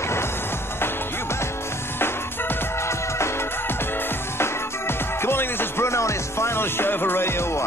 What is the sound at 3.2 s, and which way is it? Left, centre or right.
Music, left.